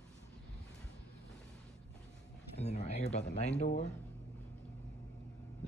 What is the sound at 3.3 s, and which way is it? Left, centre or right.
Speech, left.